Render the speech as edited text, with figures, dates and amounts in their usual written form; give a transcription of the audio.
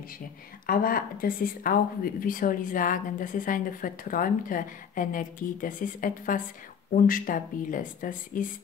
Aber das ist auch, wie soll ich sagen, das ist eine verträumte Energie, das ist etwas Unstabiles, das ist.